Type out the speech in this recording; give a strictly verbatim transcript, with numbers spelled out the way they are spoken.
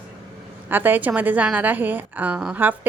आता याच्यामध्ये जाणार आहे हाफ.